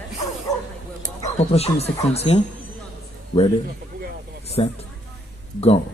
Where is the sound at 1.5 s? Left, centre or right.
Left.